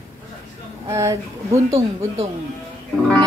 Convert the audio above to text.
Buntung, buntung.